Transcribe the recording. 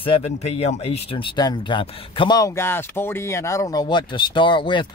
7 p.m. Eastern Standard Time. Come on, guys, 40 in. I don't know what to start with.